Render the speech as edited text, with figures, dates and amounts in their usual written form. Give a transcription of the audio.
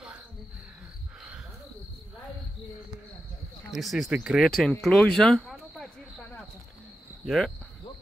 This is the great enclosure. Yeah.